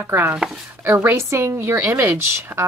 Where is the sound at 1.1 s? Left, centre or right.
Right.